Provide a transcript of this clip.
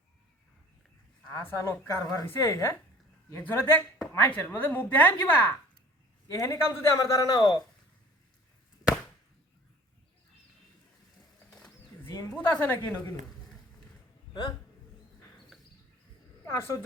আসানক কারবার হইছে। হ্যাঁ, একজনে দেখ মানুষের মধ্যে মুখ দেখাম কিবা। এহেনি কাম যদি আমার দ্বারা না হ। জিমবুত আছে না কিনো কিনো? হ্যাঁ, আশ্চর্য।